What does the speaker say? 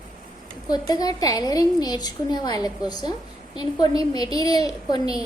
కొత్తగా టైలరింగ్ నేర్చుకునే వాళ్ళ కోసం నేను కొన్ని మెటీరియల్, కొన్ని.